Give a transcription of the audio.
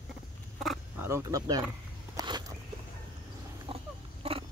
I don'tក្តាប់ដែរ។